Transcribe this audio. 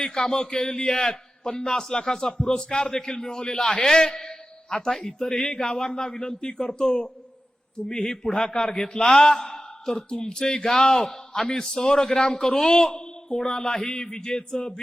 कामं केलेली आहेत. 50 लाखाचा पुरस्कार देखील मिळवलेला आहे. आता इतरही गावांना विनंती करतो, तुम्हीही पुढाकार घेतला तर तुमचे गाव आम्ही सौरग्राम करू. कोणालाही विजेचं.